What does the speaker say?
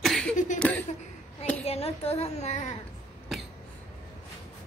Ay, ya no tosan más.